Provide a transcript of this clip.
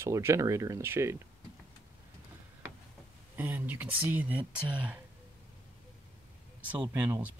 Solar generator in the shade. And you can see that solar panel is